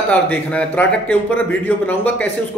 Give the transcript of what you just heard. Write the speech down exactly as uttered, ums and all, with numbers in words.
लगातार देखना है। त्राटक के ऊपर वीडियो बनाऊंगा कैसे उसको।